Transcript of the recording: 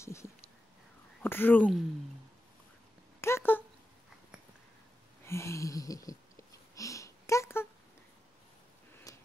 룽. 까꿍. 까꿍.